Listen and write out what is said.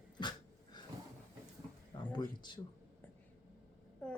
안 보이겠죠?